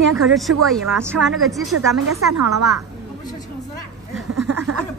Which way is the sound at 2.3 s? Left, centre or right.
Right.